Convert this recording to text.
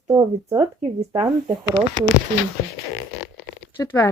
100% дістанете хорошу оцінку. Четверте.